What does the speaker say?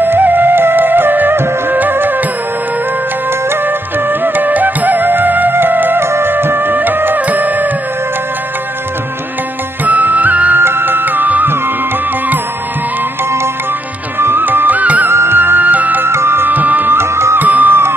(no speech)